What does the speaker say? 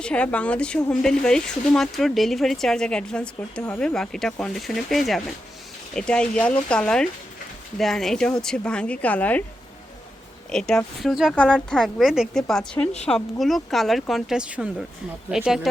সারা বাংলাদেশে home delivery, শুধুমাত্র delivery charge আগে অ্যাডভান্স করতে হবে, বাকিটা কন্ডিশনে পেয়ে যাবেন। এটা ইয়েলো কালার, দেন এটা হচ্ছে ভাঙ্গি কালার, এটা ফ্রুজা কালার থাকবে। দেখতে পাচ্ছেন সবগুলো কালার কন্ট্রাস্ট সুন্দর। এটা একটা।